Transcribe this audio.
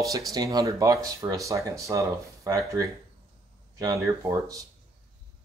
1600 bucks for a second set of factory John Deere ports.